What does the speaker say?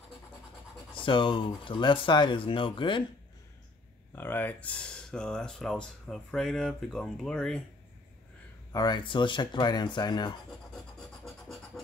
So the left side is no good. All right, so that's what I was afraid of. It going blurry. All right, so let's check the right hand side now.